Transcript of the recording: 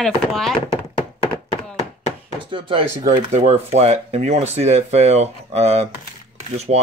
Kind of flat. They still tasted great, but they were flat. If you want to see that fail, just watch.